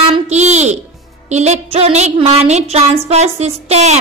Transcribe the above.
নাম কি? Electronic money transfer system.